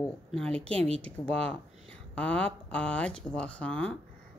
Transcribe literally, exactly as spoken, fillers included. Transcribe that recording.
நாளைக்கு என் வீட்டுக்கு வா. ஆப் ஆஜ் வஹான்.